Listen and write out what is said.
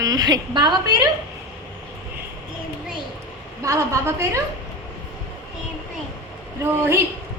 బావ పేరు? బాబా పేరు? రోహిత్.